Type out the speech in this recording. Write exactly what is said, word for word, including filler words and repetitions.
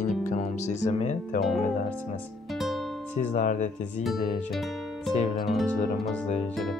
Beğenip kanalımızı izlemeye devam edersiniz. Sizler de diziyle ilgili, sevilen oyuncularımızla ilgili.